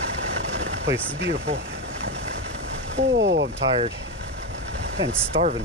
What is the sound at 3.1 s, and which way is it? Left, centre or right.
Speech, right.